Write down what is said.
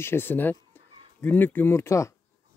Şişesine günlük yumurta.